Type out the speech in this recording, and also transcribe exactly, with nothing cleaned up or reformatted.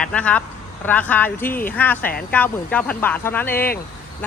นะครับ ราคาอยู่ที่ ห้าแสนเก้าหมื่นเก้าพัน บาทเท่านั้นเอง